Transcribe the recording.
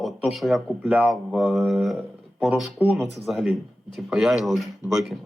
От то, що я купляв порошку, ну це взагалі, типу, я його викинув.